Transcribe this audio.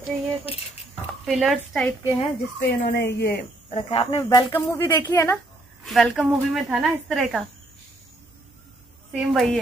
ये कुछ pillars type के हैं जिसपे इन्होंने ये रखा है। आपने welcome movie देखी है ना? Welcome movie में था ना इस तरह का, सेम वही है।